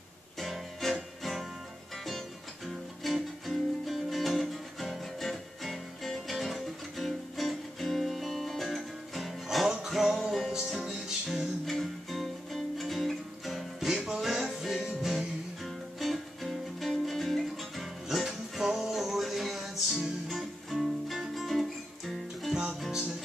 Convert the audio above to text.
All across the nation, people everywhere, looking for the answer to problems that